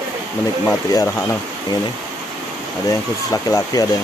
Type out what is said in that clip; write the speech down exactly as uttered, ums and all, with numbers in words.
Menikmati air hangat ini. Ada yang khusus laki-laki, ada yang